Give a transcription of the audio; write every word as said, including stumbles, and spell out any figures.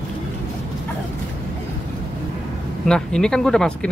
Nah, ini kan gue udah masukin.